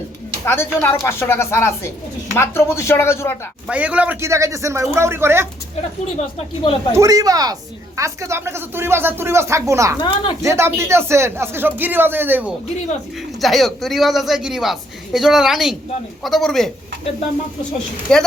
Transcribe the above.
তাদের জন্য আরো 500 টাকা ছাড় আছে, মাত্র 2500 টাকা জোড়াটা। ভাই, এগুলো আবার কি দেখাইতেছেন ভাই, উড়াউড়ি করে? এটা তুড়ি বাস না কি বলে তাই? তুরি বাস। আজকে তো আপনার কাছে তুরি বাস আর তুরি বাস থাকবো না। না, না, কি যে দাম দিতেছেন আজকে সব গিরিবাজ হয়ে যাইবো। গিরিবাজি। যাই হোক, তুরিবাজ আছে, গিরিবাজ। এই জোড়া রানিং। রানিং। কত পড়বে? এর দাম মাত্র 600। এর।